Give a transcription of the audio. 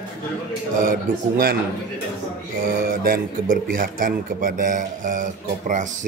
Dukungan dan keberpihakan kepada koperasi.